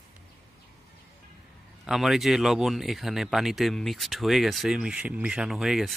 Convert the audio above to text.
আমার এই যে লবণ এখানে পানিতে মিক্সড হয়ে গেছে, মিশানো হয়ে গেছে।